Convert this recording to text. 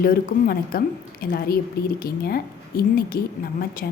எல்லோருக்கும் வணக்கம். எல்லோரும் எப்படி இருக்கீங்க? இன்றைக்கி நம்ம